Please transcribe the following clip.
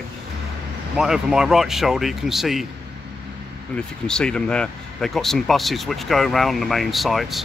Right over my right shoulder you can see, and if you can see them there, they've got some buses which go around the main site.